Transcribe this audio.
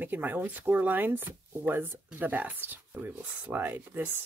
Making my own score lines was the best. We will slide this.